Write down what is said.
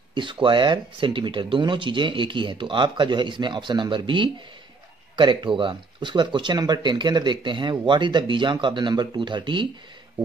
Square centimetre, दोनों चीजें एक ही हैं। तो आपका जो है इसमें option number B correct होगा। उसके बाद क्वेश्चन नंबर 10 के अंदर देखते हैं, what is the बीजांक of the number 231।